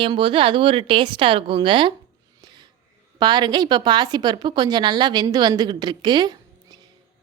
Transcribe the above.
போது அது ஒரு டேஸ்ட்டாக இருக்குங்க. பாருங்கள், இப்போ பாசிப்பருப்பு கொஞ்சம் நல்லா வெந்து வந்துக்கிட்டு இருக்கு.